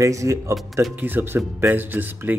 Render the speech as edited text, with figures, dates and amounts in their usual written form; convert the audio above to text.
Guys ये अब तक की सबसे बेस्ट डिस्प्ले।